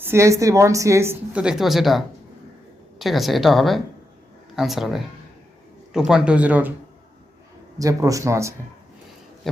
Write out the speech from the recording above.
CH3 bond CH তো দেখতে পাচ্ছি এটা, ঠিক আছে, এটা হবে অ্যান্সার হবে 2.20-র যে প্রশ্ন আছে।